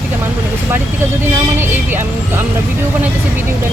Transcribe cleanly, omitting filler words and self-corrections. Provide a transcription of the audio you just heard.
থেকে মানবো না। বাড়ির থেকে যদি না মানে এই আমরা ভিডিও বানাইতেছি, ভিডিওটা।